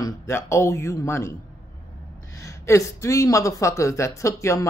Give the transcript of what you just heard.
That owe you money. It's three motherfuckers that took your money.